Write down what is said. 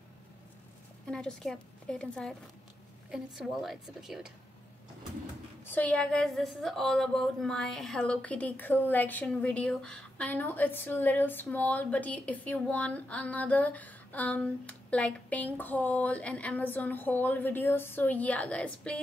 And I just kept it inside in its wallet. It's super cute. So yeah guys, this is all about my Hello Kitty collection video. I know it's a little small, but if you want another like pink haul and Amazon haul video, so yeah guys, please.